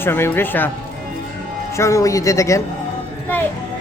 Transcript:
Show me, Risha. Show me what you did again. Like.